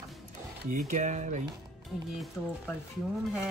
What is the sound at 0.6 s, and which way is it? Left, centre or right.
Speech, right.